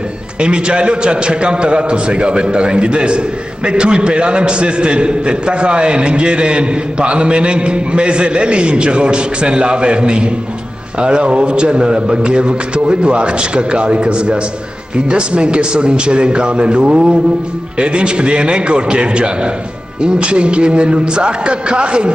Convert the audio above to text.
Իմիջիայլոց շատ չկամ տղա դուրս եկավ էդ տղեն, գիտես։ Մեկ թույլ բերանում չսես, թե տղա են, ընկեր են, բանում են ենք, մեզ էլ էլի ինչ որ կսեն լավ եղնի։ Արա Հով ջան, արա, բա գևը կթողի դու աղջկա կարիքը զգաս։ Գիտես մենք այսօր ինչեր ենք անելու։ Էդ ինչ պիտի ընենք որ Գև ջան։ Ինչ ենք անելու, ծաղկաքաղ ենք։